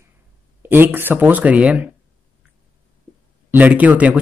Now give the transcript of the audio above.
एक सपोज करिए लड़के होते हैं।